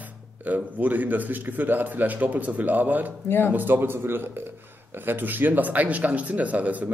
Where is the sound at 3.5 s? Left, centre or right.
Right.